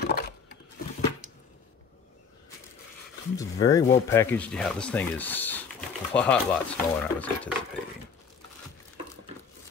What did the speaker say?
Comes very well packaged. Yeah, this thing is a lot smaller than I was anticipating.